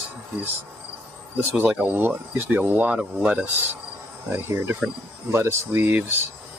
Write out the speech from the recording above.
This was like used to be a lot of lettuce here, different lettuce leaves.